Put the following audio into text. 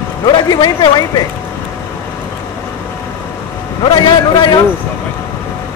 Nora जी वहीं पे, वहीं पे। नोरा यहाँ, नोरा यहाँ।